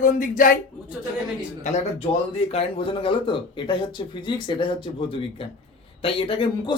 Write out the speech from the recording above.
কোন দিক যায়? উচ্চ থেকে নিম্ন। তাহলে একটা জল দিয়ে কারেন্ট বোঝানো গেল তো। এটাই হচ্ছে ফিজিক্স, এটাই হচ্ছে ভৌত বিজ্ঞান। তাই এটাকে মুখস্থ।